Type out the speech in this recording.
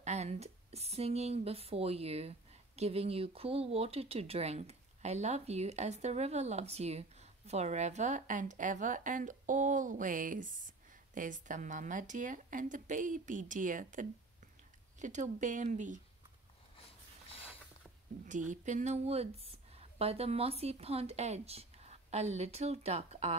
And singing before you, giving you cool water to drink. I love you as the river loves you, forever and ever and always. There's the mama deer and the baby deer, the little Bambi. Deep in the woods, by the mossy pond edge, a little duck.